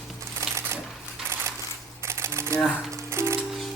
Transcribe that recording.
Yeah.